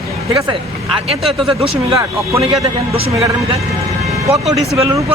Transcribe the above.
ঠিক আছে? আর এত এত যে দশমী ঘাট, অক্ষণে গিয়ে দেখেন দশমী ঘাটের মধ্যে কত ডিসিবেলের উপর।